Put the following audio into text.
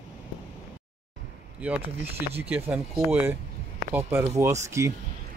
I oczywiście dzikie fenkuły, koper włoski.